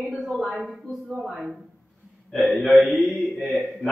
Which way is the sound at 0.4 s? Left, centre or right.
Centre.